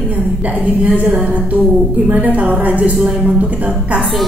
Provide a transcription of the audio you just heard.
Nggak gini aja lah Ratu, gimana kalau Raja Sulaiman tuh kita kasih